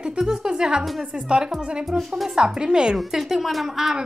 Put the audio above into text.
Tem tantas coisas erradas nessa história que eu não sei nem por onde começar. Primeiro, se ele tem uma namorada. Ah,